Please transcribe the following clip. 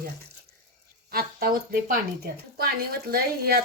आत्ता ओतले पाणी, त्यात पाणी ओतलंय. हे.